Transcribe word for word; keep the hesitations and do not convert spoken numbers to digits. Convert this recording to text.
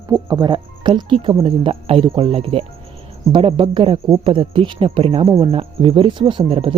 ಅವರ ಕಲ್ಕಿ ಕವನದಿಂದ ಆಯ್ದುಕೊಳ್ಳಲಾಗಿದೆ. ಬಡಬಗ್ಗರ ಕೋಪದ ತೀಕ್ಷ್ಣ ಪರಿಣಾಮವನ್ನು ವಿವರಿಸುವ ಸಂದರ್ಭದಲ್ಲಿ.